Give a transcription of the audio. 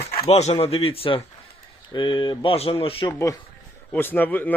Бажано, дивіться, бажано, щоб ось на